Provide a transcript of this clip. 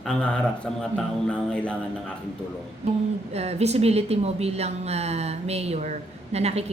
Ang haharap sa mga taong nangangailangan ng aking tulong. Yung visibility mo bilang mayor na nakikita.